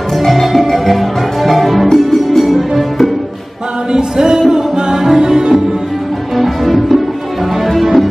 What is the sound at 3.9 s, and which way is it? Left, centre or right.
Music, centre.